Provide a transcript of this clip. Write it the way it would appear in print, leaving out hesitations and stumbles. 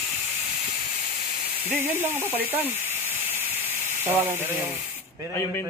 Hindi, yan lang ang papalitan. Tawagan ko Pero yung Ay, yung main.